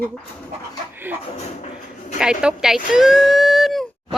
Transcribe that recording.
ไก่ตกใจตื่น